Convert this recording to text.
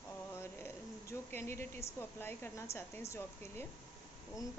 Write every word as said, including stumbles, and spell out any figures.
और जो कैंडिडेट इसको अप्लाई करना चाहते हैं इस जॉब के लिए, उनका।